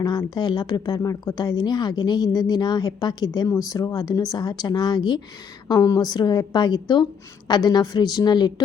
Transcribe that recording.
ಅಂತ ಎಲ್ಲ ಪ್ರಿಪೇರ್ ಮಾಡ್ಕೋತಾ ಇದ್ದೀನಿ. ಹಾಗೆಯೇ ಹಿಂದಿನ ದಿನ ಹೆಪ್ಪಾಕಿದ್ದೆ ಮೊಸರು, ಅದನ್ನು ಸಹ ಚೆನ್ನಾಗಿ ಮೊಸರು ಹೆಪ್ಪಾಗಿತ್ತು. ಅದನ್ನು ಫ್ರಿಜ್ನಲ್ಲಿಟ್ಟು.